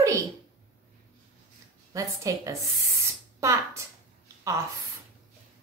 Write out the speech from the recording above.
Let's take the spot off.